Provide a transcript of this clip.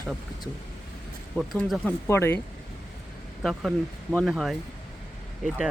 সব কিছু প্রথম যখন পড়ে তখন মনে হয় এটা।